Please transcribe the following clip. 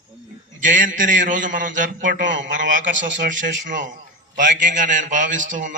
జయంతిని ఈ రోజు మనం జరుపుకోవటం మన వాకర్స్ అసోసియేషన్ భాగ్యంగా నేను భావిస్తూ ఉన్నాను.